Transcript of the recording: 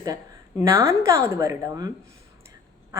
நான்காவது வருடம்.